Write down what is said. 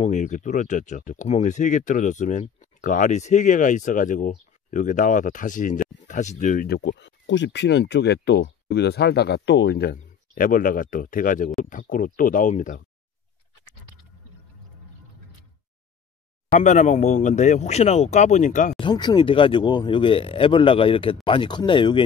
구멍이 이렇게 뚫어졌죠. 구멍이 3개 뚫어졌으면 그 알이 3개가 있어가지고 여기 나와서 다시 이제 꽃이 피는 쪽에 또 여기서 살다가 또 이제 애벌레가 또 돼가지고 밖으로 또 나옵니다. 담배나방 먹은 건데 혹시나 하고 까보니까 성충이 돼가지고 여기 애벌레가 이렇게 많이 컸네요. 여기.